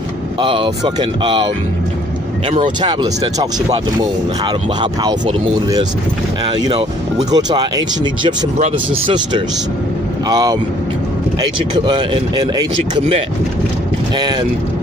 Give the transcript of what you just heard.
Fucking Emerald Tablets that talks about the moon, how powerful the moon is. You know, we go to our ancient Egyptian brothers and sisters, ancient Kemet, and